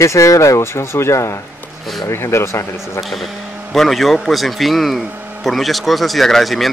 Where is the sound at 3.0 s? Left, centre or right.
Centre.